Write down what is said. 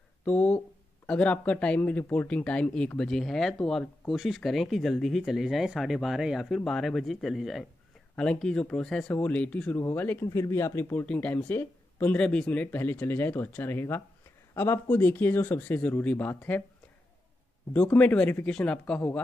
तो अगर आपका time reporting time 1 बजे है तो आप कोशिश करें कि जल्दी ही चले जाएं, 12:30 या फिर 12 बजे चले जाएं। हालांकि जो प्रोसेस है वो लेट ही शुरू होगा, लेकिन फिर भी आप रिपोर्टिंग टाइम से 15-20 मिनट पहले चले जाएं तो अच्छा रहेगा। अब आपको देखिए जो सबसे ज़रूरी बात है, डॉक्यूमेंट वेरिफिकेशन आपका होगा।